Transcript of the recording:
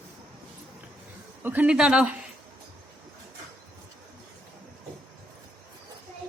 ওখানে দাঁড়াও।